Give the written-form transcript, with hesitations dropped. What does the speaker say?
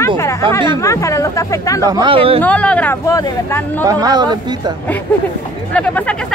Máscara, la máscara lo está afectando porque no lo grabó, de verdad, no lo grabó. Lempita. Lo que pasa es que está